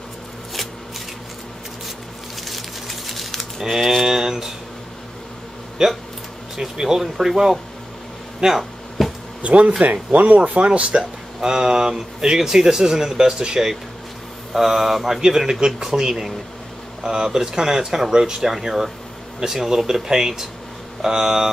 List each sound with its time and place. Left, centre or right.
2.4 s crumpling: centre
3.6 s speech: centre
4.0 s a sound: centre
6.5 s speech: centre
9.0 s a sound: centre
9.4 s speech: right
11.0 s speech: centre
14.5 s speech: centre